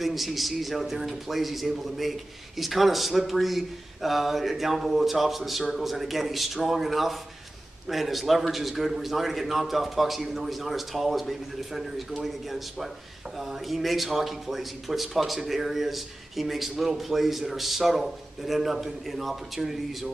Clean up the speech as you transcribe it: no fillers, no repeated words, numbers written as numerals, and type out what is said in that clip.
Things he sees out there and the plays he's able to make. He's kind of slippery down below the tops of the circles, and again, he's strong enough and his leverage is good where he's not going to get knocked off pucks, even though he's not as tall as maybe the defender he's going against. But he makes hockey plays. He puts pucks into areas. He makes little plays that are subtle that end up in opportunities.